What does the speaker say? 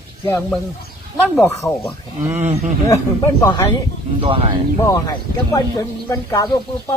เสียงมึงมันบ่เข้า มันบ่ให้ มันบ่ให้ บ่ให้จักว่าจนมันกราบลงปุ๊บปั